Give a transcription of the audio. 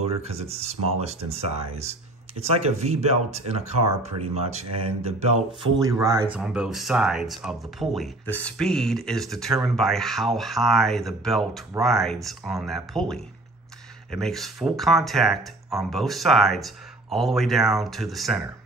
Because it's the smallest in size. It's like a V-belt in a car pretty much, and the belt fully rides on both sides of the pulley. The speed is determined by how high the belt rides on that pulley. It makes full contact on both sides all the way down to the center.